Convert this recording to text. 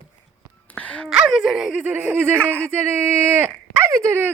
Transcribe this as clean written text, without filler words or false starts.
아이고 잘해, 아이고 잘해, 아이고 잘해, 아이고 잘해, 아이고 잘해.